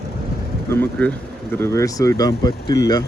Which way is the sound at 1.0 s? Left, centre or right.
Centre.